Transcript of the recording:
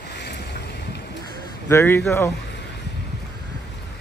There you go.